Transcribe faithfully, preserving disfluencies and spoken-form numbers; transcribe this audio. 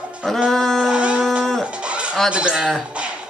Ana! Hadi be.